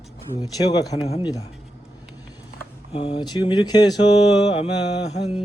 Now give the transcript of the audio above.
제어가 가능합니다. 지금 이렇게 해서 아마 한